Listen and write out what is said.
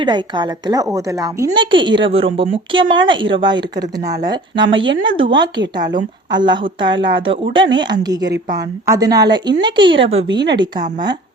காலத்துல ஓதலாம். இன்னைக்கு இரவு ரொம்ப முக்கியமான இரவா இருக்கிறதுனால நம்ம என்ன துவா கேட்டாலும் அல்லாஹு தஆலா அதை உடனே அங்கீகரிப்பான். அதனால இன்னைக்கு இரவு வீணடிக்காம